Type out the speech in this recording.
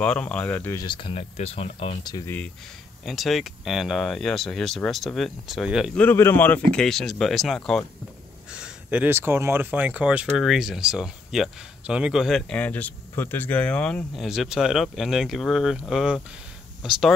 Bottom, all I gotta do is just connect this one onto the intake, and yeah, so here's the rest of it. So yeah, a little bit of modifications, but it's not called, it is called modifying cars for a reason. So yeah, so let me go ahead and just put this guy on and zip tie it up and then give her a start.